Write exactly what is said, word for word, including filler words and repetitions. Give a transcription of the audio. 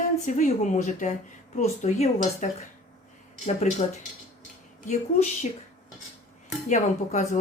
Ви його можете просто, є у вас так, наприклад, є кущик. Я вам показувала.